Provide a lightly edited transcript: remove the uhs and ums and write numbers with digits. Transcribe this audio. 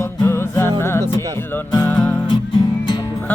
বন্ধু জানা ছিল না।